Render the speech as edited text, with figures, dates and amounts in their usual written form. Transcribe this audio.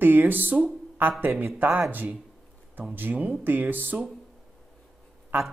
Terço até metade, então de um terço.